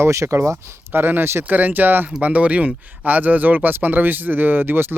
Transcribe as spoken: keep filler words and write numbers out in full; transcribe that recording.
अवश्य कळवा, कारण शेतकऱ्यांच्या बांधावर येऊन आज जवळपास पंधरा वीस दिवस.